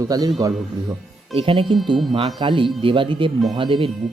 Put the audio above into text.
কালীর গর্ভগৃহ। এখানে কিন্তু মা কালী দেবাদিদেব মহাদেবের।